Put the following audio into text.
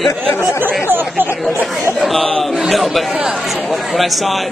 It was great talking to you. No, but when I saw it.